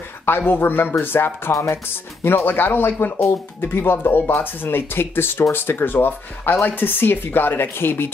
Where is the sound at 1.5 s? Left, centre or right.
Left.